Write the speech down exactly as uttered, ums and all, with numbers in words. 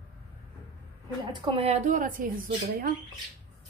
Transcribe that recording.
ولا عندكم هادو راه تيهزوا دغيا.